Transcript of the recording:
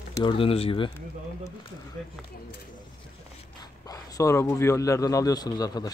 Gördüğünüz gibi. Sonra bu viyollerden alıyorsunuz arkadaşlar.